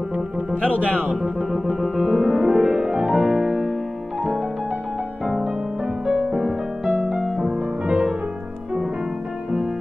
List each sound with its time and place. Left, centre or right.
1.0 s music: centre
3.2 s music: centre
6.0 s music: centre
6.9 s music: centre
7.4 s music: right